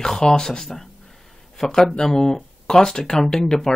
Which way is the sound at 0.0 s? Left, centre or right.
Centre.